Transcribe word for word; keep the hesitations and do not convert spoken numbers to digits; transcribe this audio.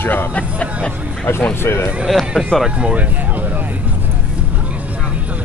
Job. I just want to say that. I just thought I'd come over here and throw that out there.